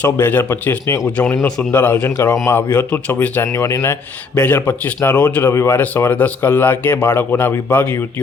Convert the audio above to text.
2025ની ઉજવણીનું સુંદર આયોજન કરવામાં આવ્યું હતું. 26 જાન્યુઆરીને 2025ના રોજ રવિવારે સવારે 10 કલાકે બાળકોના વિભાગ, યુવતીઓ.